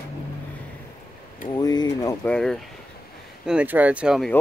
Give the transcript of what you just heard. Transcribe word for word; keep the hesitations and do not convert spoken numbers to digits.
We know better. Then they try to tell me, oh,